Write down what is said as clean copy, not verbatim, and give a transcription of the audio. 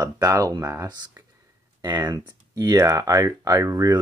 Battlemask, and yeah, I really